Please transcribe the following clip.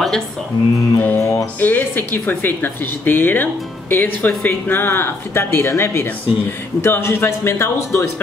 Olha só. Nossa. Esse aqui foi feito na frigideira, esse foi feito na fritadeira, né, Bira? Sim. Então a gente vai experimentar os dois.